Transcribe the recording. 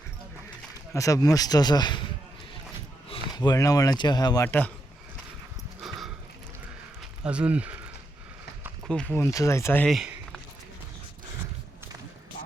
असा मस्त असा वळणावळणाच्या ह्या वाटा. अजून खूप उंच जायचं आहे.